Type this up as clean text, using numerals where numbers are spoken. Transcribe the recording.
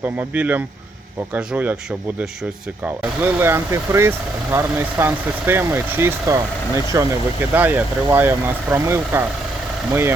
Автомобілем покажу, якщо буде щось цікаве. Злили антифриз, гарний стан системи, чисто, нічого не викидає. Триває в нас промивка. Миємо.